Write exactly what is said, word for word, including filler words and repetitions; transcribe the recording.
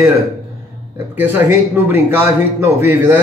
É porque se a gente não brincar, a gente não vive, né?